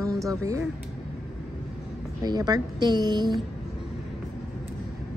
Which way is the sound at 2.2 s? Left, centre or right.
Centre.